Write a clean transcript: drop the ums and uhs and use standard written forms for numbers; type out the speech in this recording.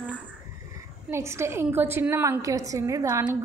Next ఇంకో చిన్న monkey వచ్చింది, దానికి.